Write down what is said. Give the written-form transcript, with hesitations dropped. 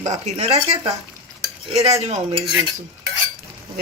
બાફીને રાખ્યા હતા એ રાજમા ઉમેરી દઈશું.